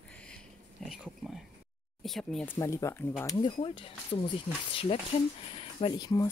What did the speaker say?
Ja, ich guck mal. Ich habe mir jetzt mal lieber einen Wagen geholt. So muss ich nichts schleppen, weil ich muss.